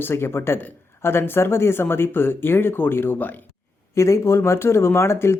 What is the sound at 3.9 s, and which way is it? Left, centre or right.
Speech, left.